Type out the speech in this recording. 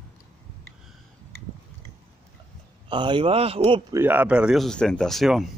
Ahí va. Ya perdió sustentación.